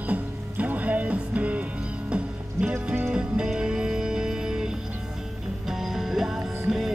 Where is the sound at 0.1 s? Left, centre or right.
Centre.